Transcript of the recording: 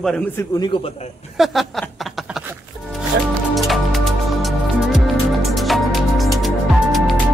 बारे में सिर्फ उन्हीं को पता है।